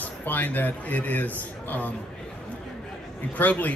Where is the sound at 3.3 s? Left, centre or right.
Left.